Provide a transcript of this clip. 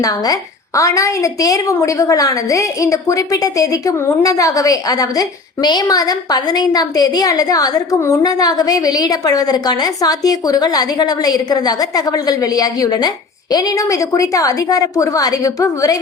இருந்தாங்க. ஆனா இந்த தேர்வு முடிவுகளானது இந்த குறிப்பிட்ட தேதிக்கு முன்னதாகவே, அதாவது மே மாதம் 15ஆம் தேதி அல்லது அதற்கு முன்னதாகவே வெளியிடப்படுவதற்கான சாத்தியக்கூறுகள் அதிக அளவில் இருக்கிறதாக தகவல்கள் வெளியாகியுள்ளன. எனினும் இது குறித்த அதிகாரப்பூர்வ அறிவிப்பு விரைவில்.